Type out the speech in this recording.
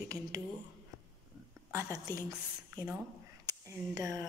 You can do other things, you know. And